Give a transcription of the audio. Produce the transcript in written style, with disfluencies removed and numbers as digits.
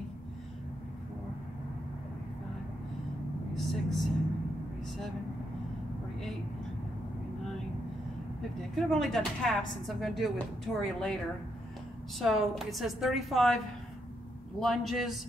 44, 45, 46, 47, 48, 49, 50. I could have only done half since I'm going to do it with Victoria later. So it says 35 lunges.